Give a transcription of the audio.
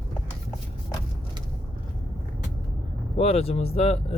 Bu aracımızda